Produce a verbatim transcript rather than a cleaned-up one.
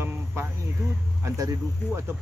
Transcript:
Pak I tu antara duku atau.